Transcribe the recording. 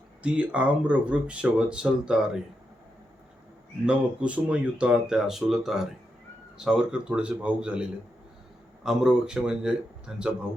ती आम्र वृक्ष वत्सलता रे, नव कुसुमयुता त्या सुलता रे. सावरकर थोडेसे भावूक झालेले आहेत. आम्रवृक्ष म्हणजे त्यांचा भाऊ.